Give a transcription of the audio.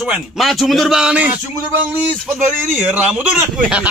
Maju mundur Bang Anies. Maju mundur Bang Anies. Cepet hari ini ya ra mundur kowe iki.